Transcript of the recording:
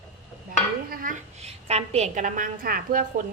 แบบนี้นะคะ การเปลี่ยนกระมังค่ะ เพื่อคน